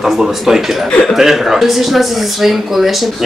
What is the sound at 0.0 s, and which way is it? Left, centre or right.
Speech, centre.